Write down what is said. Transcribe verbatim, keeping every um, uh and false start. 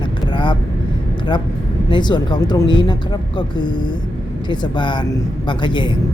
นะครับ ครับในส่วนของตรงนี้นะครับก็คือเทศบาลบางขะแยง